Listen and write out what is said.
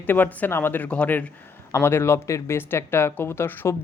দেখতে পাচ্ছেন আমাদের ঘরের, আমাদের লফটের বেস্ট একটা কবুতর। সব।